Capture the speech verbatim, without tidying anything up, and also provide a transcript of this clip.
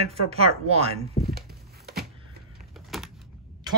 For part one.